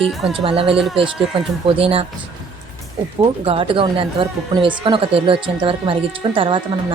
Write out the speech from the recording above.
కొంచెం అల్లం వెల్లుల్లి పేస్ట్, కొంచెం పుదీనా, ఉప్పు ఘాటుగా ఉండేంత వరకు ఉప్పును వేసుకొని ఒక తెరలు వచ్చేంత వరకు మరిగించుకొని తర్వాత మనం.